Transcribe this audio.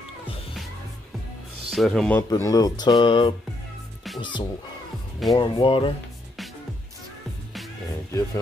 Set him up in a little tub with some warm water and give him